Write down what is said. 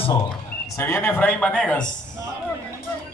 Se viene Efraín Vanegas.